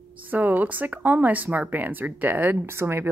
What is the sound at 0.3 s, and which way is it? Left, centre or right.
Speech, right.